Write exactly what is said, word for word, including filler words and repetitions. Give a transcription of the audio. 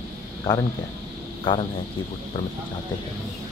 कारण क्या है? कारण है कि वो परमेश्वर चाहते हैं।